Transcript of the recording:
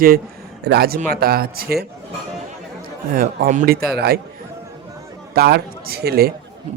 যে রাজমাতা আছে অমৃতা রায়, তার ছেলে।